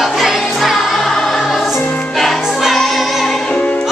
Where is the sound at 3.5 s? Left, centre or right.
Left.